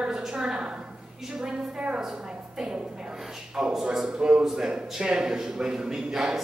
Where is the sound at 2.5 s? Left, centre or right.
Centre.